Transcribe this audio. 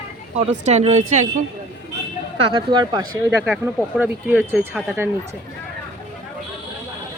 Auto stand রয়েছে একদম কাকাতুয়ার পাশে। ওই দেখো এখনো পকোড়া বিক্রি হচ্ছে ওই ছাতাটার নিচে।